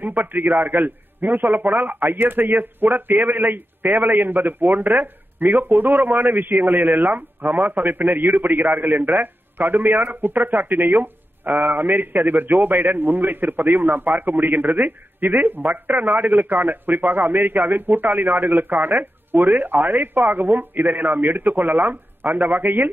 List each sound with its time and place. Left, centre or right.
0.0 s a man's voice: right